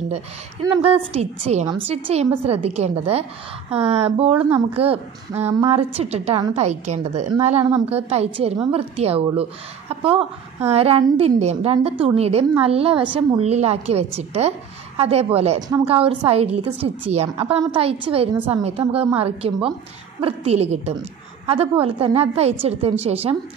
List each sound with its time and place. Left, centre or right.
0.8 s a woman's voice: right
4.4 s speech: centre
4.7 s a woman's voice: right